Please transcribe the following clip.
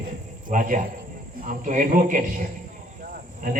વાજા આમ તો એડવોકેટ છે અને.